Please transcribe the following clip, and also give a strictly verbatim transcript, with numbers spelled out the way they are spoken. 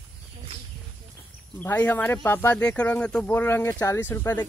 भाई हमारे पापा देख रहे होंगे तो बोल रहे होंगे चालीस रुपए।